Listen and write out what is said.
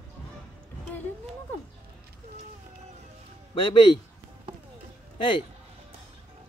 Baby. Hey.